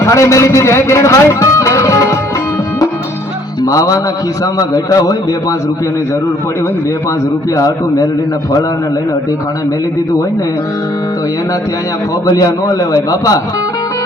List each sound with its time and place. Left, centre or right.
0.0 s a man's voice: left
3.6 s music: left
4.5 s a man's voice: left
7.5 s a man's voice: left
12.3 s a man's voice: left